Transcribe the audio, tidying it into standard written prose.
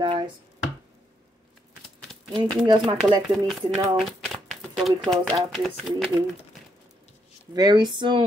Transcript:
Guys. Anything else my collective needs to know before we close out this reading? Very soon.